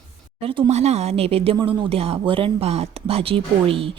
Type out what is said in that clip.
तर तुम्हाला नैवेद्य म्हणून उद्या वरण भात, भाजी पोळी.